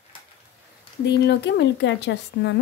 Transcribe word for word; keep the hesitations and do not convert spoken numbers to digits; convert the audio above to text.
దీనిలోకి milk add చేస్తున్నాను.